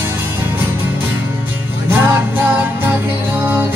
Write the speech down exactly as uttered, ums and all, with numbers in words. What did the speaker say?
Knock, knock, knocking on.